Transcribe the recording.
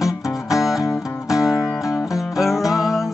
Her arms.